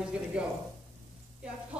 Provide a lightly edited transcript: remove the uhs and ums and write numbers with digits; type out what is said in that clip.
He's gonna go. You have to call.